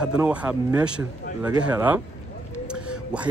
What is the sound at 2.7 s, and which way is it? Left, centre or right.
Whispering, centre.